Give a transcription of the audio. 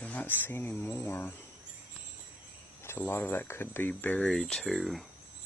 Do not see any more. A lot of that could be buried too.